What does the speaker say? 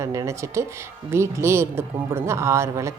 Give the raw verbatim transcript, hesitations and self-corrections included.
நினச்சிட்டு வீட்டிலே இருந்து கும்பிடுங்க. ஆறு விளக்கு.